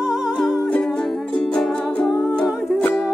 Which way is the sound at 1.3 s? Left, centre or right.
Centre.